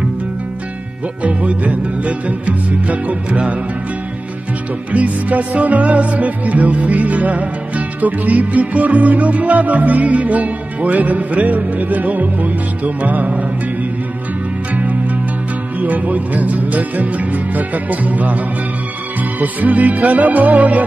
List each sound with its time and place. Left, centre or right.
1.2 s music: right
4.9 s music: right
14.7 s music: right
19.4 s music: right